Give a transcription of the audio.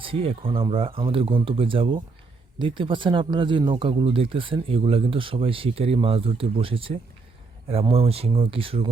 এখন আমরা আমাদের গন্তব্যে যাব। দেখতে পাচ্ছেন আপনারা যে নৌকাগুলো দেখতেছেন, এগুলা কিন্তু সবাই শিকারি মাছ ধরতে বসেছে। এরা ময়মনসিংহ, কিশোরগঞ্জ।